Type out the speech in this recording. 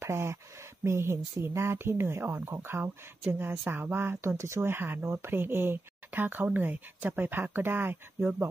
แพร เมเห็นสีหน้าที่เหนื่อยอ่อนของเขา จึงอาสาว่าตนจะช่วยหาโน้ตเพลงเอง ถ้าเขาเหนื่อยจะไปพักก็ได้ ยศบอก